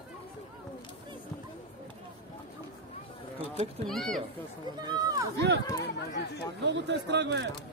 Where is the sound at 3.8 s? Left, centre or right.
Centre.